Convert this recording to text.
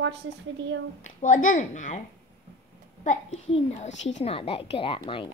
Watch this video. Well, it doesn't matter. But he knows he's not that good at Minecraft.